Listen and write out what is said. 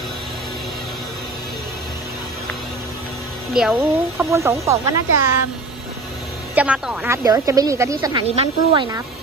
เดี๋ยวขบวน22ก็น่า จะมาต่อนะครับ เดี๋ยวจะไปหลีกกันที่สถานีบ้านกล้วยนะครับ